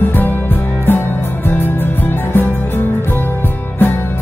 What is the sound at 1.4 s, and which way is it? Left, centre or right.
Music, left.